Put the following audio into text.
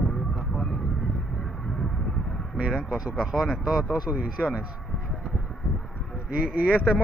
Miren, con sus cajones, todas sus divisiones. Y este